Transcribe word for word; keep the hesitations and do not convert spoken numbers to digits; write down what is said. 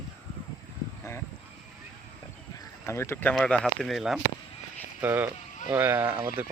হ্যাঁ, আমি একটু ক্যামেরাটা হাতে নিলাম। তো আমাদের।